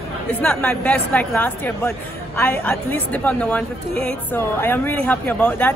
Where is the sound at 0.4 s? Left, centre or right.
Centre.